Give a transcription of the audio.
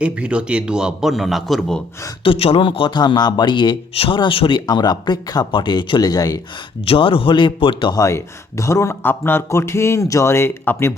এই ভিডিওতে দোয়া বর্ণনা করব। তো চলুন কথা না বাড়িয়ে সরাসরি আমরা প্রেক্ষাপটে চলে যাই। জ্বর হলে পড়তে হয়। ধরুন আপনার কঠিন জ্বরে আপনি